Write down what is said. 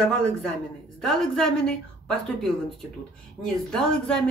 Сдавал экзамены. Сдал экзамены, поступил в институт. Не сдал экзамены,